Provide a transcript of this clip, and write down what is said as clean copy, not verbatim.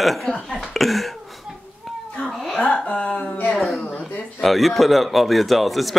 Uh-oh. Oh, you put up all the adults. It's